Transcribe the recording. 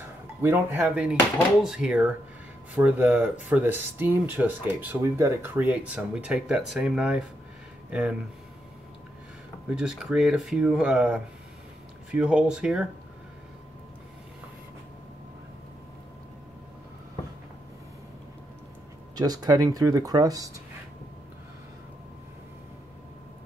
We don't have any holes here for the steam to escape, so we've got to create some. We take that same knife and we just create a few holes here. Just cutting through the crust.